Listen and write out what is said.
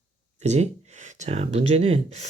그지? 자, 문제는.